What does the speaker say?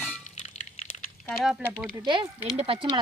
கருவேப்பிலை போட்டுட்டு 2 பச்சை மிளகா.